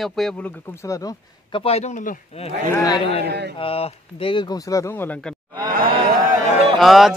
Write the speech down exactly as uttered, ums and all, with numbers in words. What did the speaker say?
Apa ya bulu gekum sula dong. Kapa aidong nulu. Ah, dege gum sula dong olangkan.